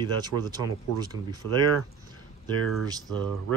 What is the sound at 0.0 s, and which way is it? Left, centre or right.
Speech, centre.